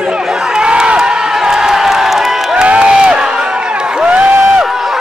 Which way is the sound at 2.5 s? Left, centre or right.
Right.